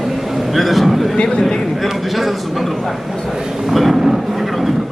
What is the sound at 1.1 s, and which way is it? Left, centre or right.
Speech, left.